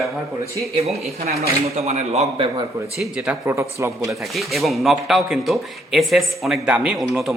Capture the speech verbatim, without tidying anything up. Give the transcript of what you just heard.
ব্যবহার করেছি এবং এখানে আমরা উন্নত মানের লক ব্যবহার করেছি, যেটা প্রোটক্স লক বলে থাকি, এবং নবটাও কিন্তু এসএস, অনেক দামি, উন্নত।